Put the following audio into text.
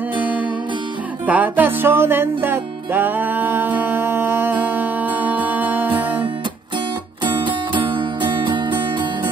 ただ少年だった。